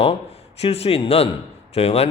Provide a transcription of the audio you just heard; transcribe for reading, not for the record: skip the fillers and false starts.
쉴 수 있는 조용한.